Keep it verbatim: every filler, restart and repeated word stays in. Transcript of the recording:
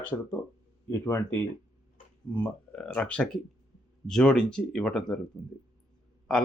అక్షతతో ఇటువంటి రక్షకి జోడించి ఇవ్వటం జరుగుతుంది.